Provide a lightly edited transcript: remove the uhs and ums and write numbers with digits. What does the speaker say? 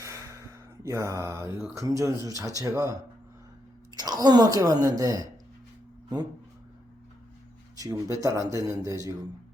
야, 이거 금전수 자체가 조그맣게 왔는데, 응? 지금 몇 달 안 됐는데 지금.